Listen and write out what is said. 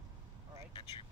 All right. Entry.